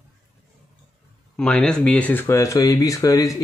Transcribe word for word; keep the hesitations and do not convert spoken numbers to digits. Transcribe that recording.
minus B S square. So A B square is